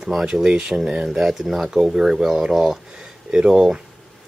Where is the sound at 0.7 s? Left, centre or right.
Centre.